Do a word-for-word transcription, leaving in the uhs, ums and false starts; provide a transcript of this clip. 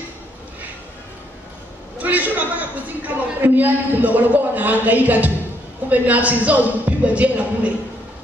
Tulishuka mpaka kuzimu kama Duniani kumbe walikuwa wanahangaika tu, kumbe nafsi zao zimepigwa jela kule.